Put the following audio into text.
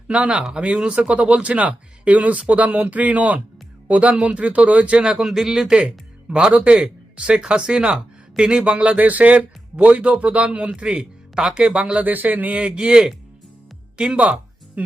না না, আমি ইউনূসের কথা বলছি না। ইউনূস প্রধানমন্ত্রী নন, প্রধানমন্ত্রী তো রয়েছেন এখন দিল্লিতে, ভারতে, শেখ হাসিনা। তিনি বাংলাদেশের বৈধ প্রধানমন্ত্রী। তাকে বাংলাদেশে নিয়ে গিয়ে কিংবা